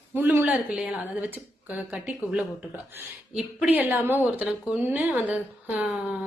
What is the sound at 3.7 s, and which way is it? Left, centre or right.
Speech, right.